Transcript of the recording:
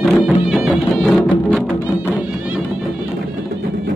(no speech)